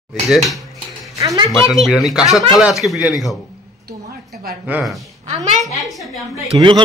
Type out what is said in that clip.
এই যে মাটন বিরিয়ানি, কাঁসার থালায় আজকে বিরিয়ানি খাবো। তোমার একটা। হ্যাঁ, তুমিও খাবে।